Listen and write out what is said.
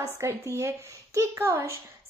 करती है कि काश।